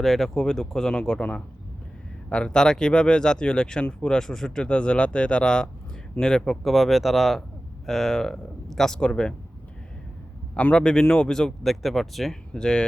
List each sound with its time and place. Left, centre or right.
0.0 s a man's voice: centre
2.3 s a man's voice: centre
6.7 s a man's voice: centre
10.5 s a man's voice: left; by 12.4 s centre
12.5 s a man's voice: centre